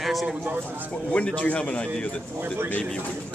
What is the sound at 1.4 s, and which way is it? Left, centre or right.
Speech, left.